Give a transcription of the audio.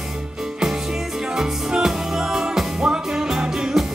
She's gone so long. What can I do?